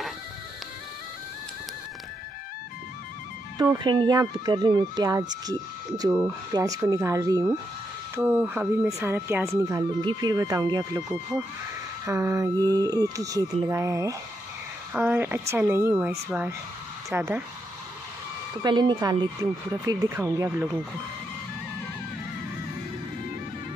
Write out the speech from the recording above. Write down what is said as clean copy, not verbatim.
तो फ्रेंड यहाँ पे कर रही हूँ मैं प्याज की, जो प्याज को निकाल रही हूँ। तो अभी मैं सारा प्याज निकाल लूँगी, फिर बताऊँगी आप लोगों को। हाँ, ये एक ही खेत लगाया है और अच्छा नहीं हुआ इस बार ज़्यादा, तो पहले निकाल लेती हूँ पूरा, फिर दिखाऊंगी आप लोगों को।